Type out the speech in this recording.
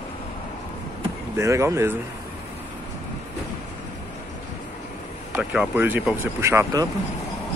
Bem legal mesmo. Tá aqui, ó, apoiozinho pra você puxar a tampa.